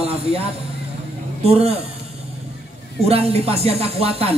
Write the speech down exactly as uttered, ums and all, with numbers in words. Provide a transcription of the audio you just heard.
Walafiat tur urang dipasihan kekuatan.